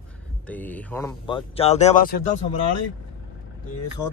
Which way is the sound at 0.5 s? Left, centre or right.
Centre.